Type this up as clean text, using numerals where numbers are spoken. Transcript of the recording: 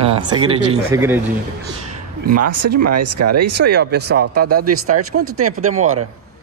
Ah, segredinho, segredinho. Massa demais, cara. É isso aí, ó, pessoal. Tá dado o start. Quanto tempo demora?